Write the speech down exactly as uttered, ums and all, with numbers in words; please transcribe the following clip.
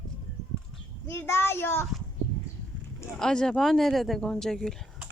Bir daha yok. Acaba nerede Gonca Gül?